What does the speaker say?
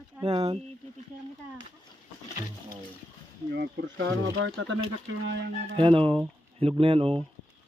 Yan. Picture kita. Yung puruskaro nga ba, tatanay dakto nga yan. Ayan oh. Hinog na yan oh.